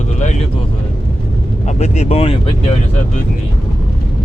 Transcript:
બધું લઈ લીધું છે. આ બધી બવણી ભરી દેવાની છે દૂધની.